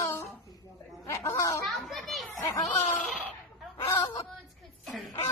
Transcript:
How could they speak? I don't think birds could speak.